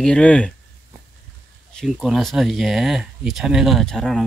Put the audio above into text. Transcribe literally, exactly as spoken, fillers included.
개를 심고 나서 이제 이 참외가 자라나면.